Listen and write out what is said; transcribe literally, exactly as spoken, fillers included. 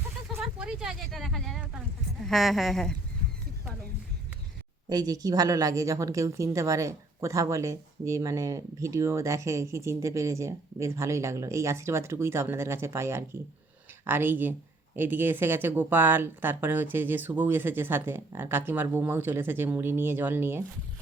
সবার পরিচয় যেটা দেখা যায় পালং শাকটা। হ্যাঁ হ্যাঁ হ্যাঁ। পালং। এই যে কি ভালো লাগে যখন কেউ চিনতে পারে, কথা বলে, যে মানে ভিডিও দেখে কি চিনতে পেরেছে, বেশ ভালোই লাগলো। এই আশীর্বাদটুকুই তো আপনাদের কাছে পাই আর কি। আর এই যে এইদিকে এসে গেছে গোপাল, তারপরে হচ্ছে যে শুভও এসেছে সাথে, আর কাকিমার বৌমাও চলে এসেছে মুড়ি নিয়ে, জল নিয়ে।